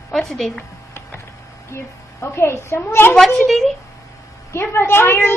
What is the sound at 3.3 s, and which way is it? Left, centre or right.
Speech, centre.